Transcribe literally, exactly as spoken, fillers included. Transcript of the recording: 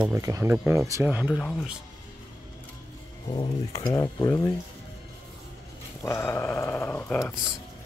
Like a hundred bucks. Yeah, a hundred dollars. Holy crap, really? Wow, that's.